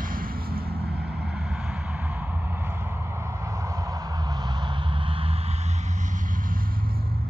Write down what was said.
(no speech)